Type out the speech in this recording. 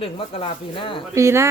1 มกราปีหน้า ปีหน้า